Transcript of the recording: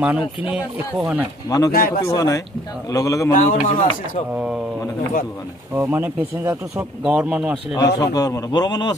মানুহখিনি একো হোৱা নাই? মানুহখিনি ক্ষতি হোৱা নাই, লগে লগে মানুহ উঠাইছে, মানুহখিনি ক্ষতি হোৱা নাই। মানে পেচেঞ্জাৰটো চব গাঁৱৰ মানুহ আছিলে? চব গাঁৱৰ মানুহ, বড়ো মানুহ।